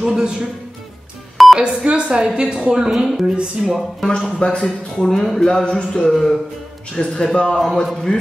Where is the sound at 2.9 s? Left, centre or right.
Centre.